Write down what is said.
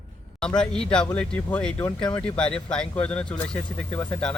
আমরা E88 Evo এই drone ক্যামেরাটি বাইরে ফ্লাইং করার জন্য চলে এসেছি। দেখতে পাচ্ছেন ডানা।